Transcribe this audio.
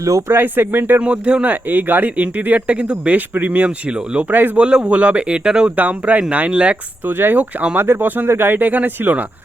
Low price সেগমেন্টের মধ্যেও না এই গাড়ির ইন্টেরিয়ারটা কিন্তু বেশ প্রিমিয়াম ছিল। লো প্রাইস বললেও ভুল হবে, এটারও দাম প্রায় 9 lakhs। তো যাই হোক, আমাদের পছন্দের গাড়িটা এখানে ছিল না।